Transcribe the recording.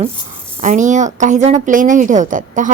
आणि काही जण प्लेनही ठेवतात. तर हा.